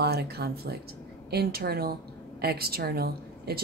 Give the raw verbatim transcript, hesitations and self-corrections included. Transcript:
Lot of conflict, internal, external. It